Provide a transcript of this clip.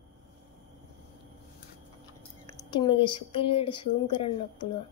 ඉතින් මේකේ සුපිරියට සූම් කරන්නත් පුළුවන්.